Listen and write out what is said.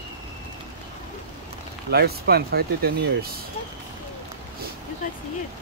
Lifespan 5 to 10 years. You can see it.